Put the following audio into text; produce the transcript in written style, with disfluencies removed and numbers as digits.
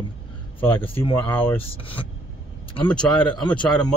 For like a few more hours. I'm gonna try to.